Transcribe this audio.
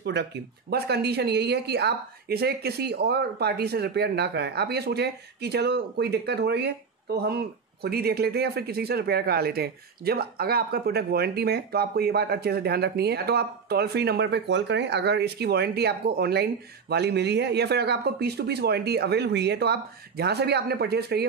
Product की। बस condition यही है कि आप इसे किसी और पार्टी से रिपेयर ना कराएं। आप ये सोचें कि चलो कोई दिक्कत हो रही है तो हम खुद ही देख लेते हैं या फिर किसी से रिपेयर करा लेते हैं। जब अगर आपका प्रोडक्ट वारंटी में है तो आपको ये बात अच्छे से ध्यान रखनी है। या तो आप toll free number पे कॉल करें अगर इसकी वारंटी आपको ऑनलाइन वाली मिली है, या फिर अगर आपको piece to piece warranty avail हुई है तो आप जहां से भी आपने परचेज करी है।